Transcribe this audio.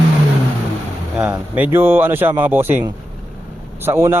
Yan. Medyo ano siya mga bossing. Sa unang